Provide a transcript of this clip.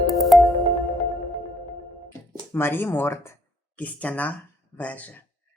Марі Морт. Кістяна вежа.